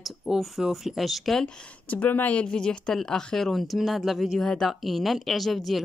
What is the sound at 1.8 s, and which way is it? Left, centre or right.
Speech, left.